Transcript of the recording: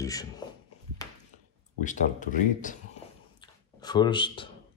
We start to read. First,